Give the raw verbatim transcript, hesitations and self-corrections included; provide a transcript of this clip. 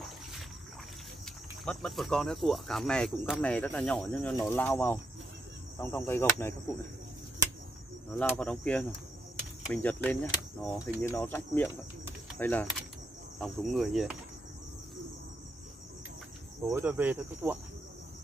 Mất mất một con các cụ ạ. Cá mè cũng cá mè rất là nhỏ nhưng nó lao vào trong trong cây gộc này các cụ này. Nó lao vào trong kia rồi. Mình giật lên nhá, nó hình như nó rách miệng vậy, hay là đóng trúng người gì đấy. Tối tôi về thôi các cụ ạ.